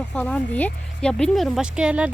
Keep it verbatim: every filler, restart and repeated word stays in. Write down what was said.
Falan diye. Ya bilmiyorum, başka yerlerde.